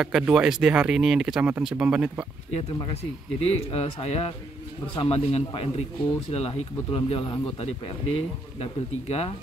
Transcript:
Kedua SD hari ini yang di Kecamatan Sebamban itu, Pak. Ya, terima kasih. Jadi saya bersama dengan Pak Enrico Silalahi, kebetulan beliau adalah anggota DPRD Dapil 3.